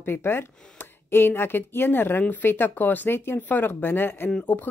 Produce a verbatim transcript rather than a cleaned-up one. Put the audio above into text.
Pepper en ek het een ring feta kaas net eenvoudig binne in.